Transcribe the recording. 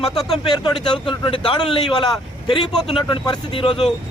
మతత్వం పేరుతోటి జరుగుతున్నటువంటి దాడుల్ని ఇవాళ పెరిగిపోతున్నటువంటి పరిస్థితి ఈరోజు.